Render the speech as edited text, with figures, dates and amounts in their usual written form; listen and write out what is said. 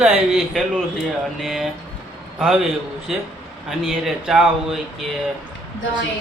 એવી હેલું છે અને ભાવે એવું છે. આની હારે ચા હોય કે પછી.